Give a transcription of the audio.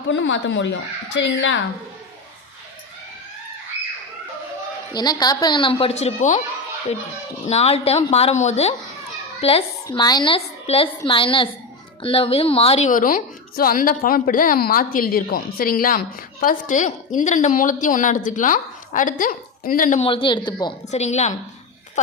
அப்படின்னு மாற்ற முடியும். சரிங்களா? ஏன்னா கலப்பெண்கள் நம்ம படிச்சிருப்போம். நாலு டைம் மாறும்போது plus minus plus minus அந்த இது மாறி வரும். ஸோ அந்த ஃபார்ம் இப்படி தான் நம்ம மாற்றி எழுதியிருக்கோம். சரிங்களா? ஃபஸ்ட்டு இந்த ரெண்டு மூலத்தையும் ஒன்றா எடுத்துக்கலாம். அடுத்து இந்த ரெண்டு மூலத்தையும் எடுத்துப்போம். சரிங்களா?